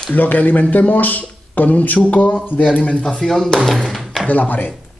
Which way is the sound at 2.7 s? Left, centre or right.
Centre.